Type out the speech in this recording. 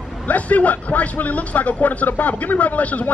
Let's see what Christ really looks like according to the Bible. Give me Revelations 1.